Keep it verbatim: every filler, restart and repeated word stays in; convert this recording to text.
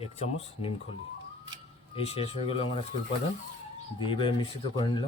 এক চামচ নিমখলি। এই শেষ হয়ে গেল আমার আজকের উপাদান। দিয়ে এইভাবে মিশ্রিত করে নিলাম।